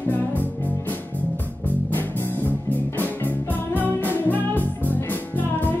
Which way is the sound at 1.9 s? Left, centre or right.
Left.